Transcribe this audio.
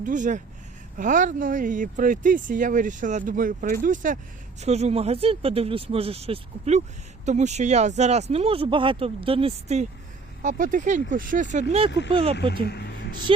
Дуже гарно і пройтись. І я вирішила, думаю, пройдуся, схожу в магазин, подивлюсь, може, щось куплю, тому що я зараз не можу багато донести. А потихеньку щось одне купила, потім ще.